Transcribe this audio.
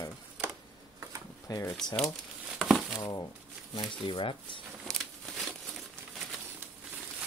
The player itself, all nicely wrapped.